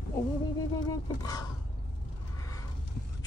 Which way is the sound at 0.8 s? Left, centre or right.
Centre.